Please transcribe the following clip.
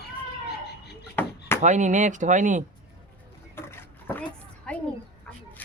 হয়নি, নেক্সট হয়নি। নেক্সট হয়নি।